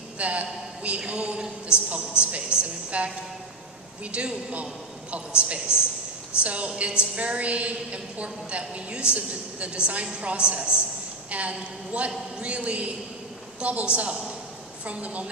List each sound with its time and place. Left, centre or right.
0.2 s a woman's voice: right
6.4 s a woman's voice: right
14.9 s a woman's voice: right